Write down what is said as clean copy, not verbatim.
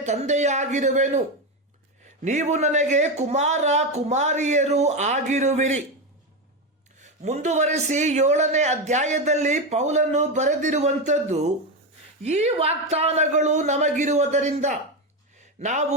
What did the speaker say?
ತಂದೆಯಾಗಿರುವೆನು, ನೀವು ನನಗೆ ಕುಮಾರ ಕುಮಾರಿಯರು ಆಗಿರುವಿರಿ. ಮುಂದುವರೆಸಿ 7ನೇ ಅಧ್ಯಾಯದಲ್ಲಿ ಪೌಲನು ಬರೆದಿರುವಂಥದ್ದು, ಈ ವಾಗ್ದಾನಗಳು ನಮಗಿರುವುದರಿಂದ ನಾವು.